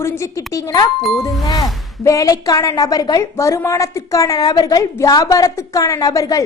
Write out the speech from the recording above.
புரிஞ்சுக்கிட்டீங்கன்னா போதுங்க. வேலைக்கான நபர்கள், வருமானத்துக்கான நபர்கள், வியாபாரத்துக்கான நபர்கள்.